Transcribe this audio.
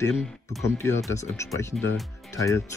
dem bekommt ihr das entsprechende Teil.